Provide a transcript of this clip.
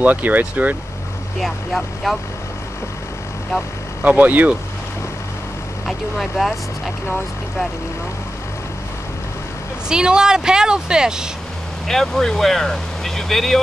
Lucky, right, Stuart? Yeah, yep. How about you? I do my best. I can always be better, you know. Seen a lot of paddlefish. Everywhere. Did you video